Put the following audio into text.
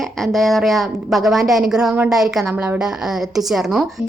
എന്താ പറയുക, ഭഗവാന്റെ അനുഗ്രഹം കൊണ്ടായിരിക്കാം നമ്മളവിടെ എത്തിച്ചേർന്നു.